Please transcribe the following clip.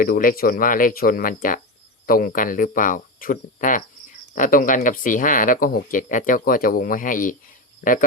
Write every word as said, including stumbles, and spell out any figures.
ดูเลขชนว่าเลขชนมันจะตรงกันหรือเปล่าชุดถ้า ถ้าตรงกันกับ สี่ห้า แล้วก็ หกเจ็ดแอดเจ้าก็จะวงไว้ให้อีก แล้วก็